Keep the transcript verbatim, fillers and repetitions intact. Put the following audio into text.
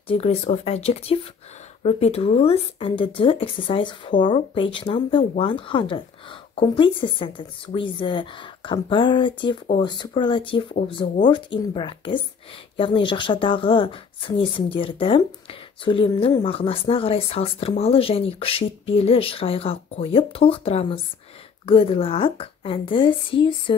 Degrees of adjective. Repeat rules and do exercise four, page number one hundred. Complete the sentence with the comparative or superlative of the word in brackets. Яғни жақшадағы сын есімдерді сөйлемнің мағынасына қарай салыстырмалы және күшейтпелі шырайға қойып толықтырамыз. Good luck and see you soon.